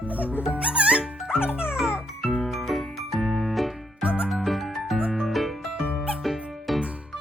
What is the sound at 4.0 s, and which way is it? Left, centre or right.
Music, right.